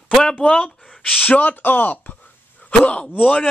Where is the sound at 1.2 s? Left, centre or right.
Left.